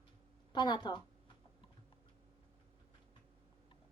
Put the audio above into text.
Pana to.